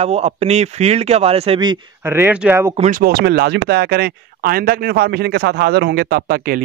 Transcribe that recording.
वो अपनी फील्ड के हवाले से भी रेट्स जो है वो कमेंट्स बॉक्स में लाजमी बताया करें। आइंदा की इन्फॉर्मेशन के साथ हाज़िर होंगे, तब तक के लिए।